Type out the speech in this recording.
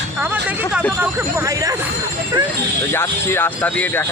আমার দেখি কত কাউকে ভাইরাস। তো যাচ্ছি রাস্তা দিয়ে দেখা।